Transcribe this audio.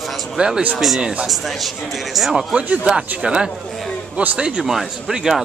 Bela experiência. Bastante interessante. É uma coisa didática, né? Gostei demais. Obrigado.